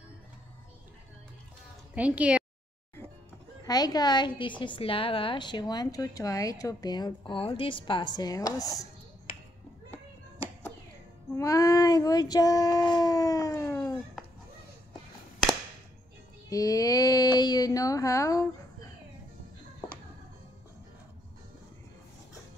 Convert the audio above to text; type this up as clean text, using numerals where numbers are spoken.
Thank you. Hi guys, this is Lara. She wants to try to build all these puzzles. My good job! Yeah, you know how?